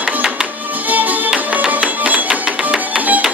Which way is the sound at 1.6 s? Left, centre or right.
Right.